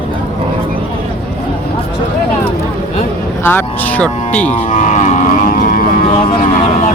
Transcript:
68।